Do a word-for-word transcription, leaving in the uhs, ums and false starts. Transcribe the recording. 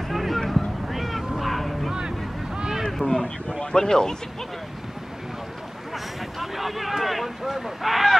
From Foothills.